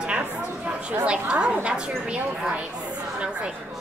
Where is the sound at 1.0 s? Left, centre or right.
Centre.